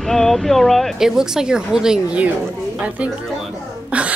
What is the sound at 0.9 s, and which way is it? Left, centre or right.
A woman's voice, centre.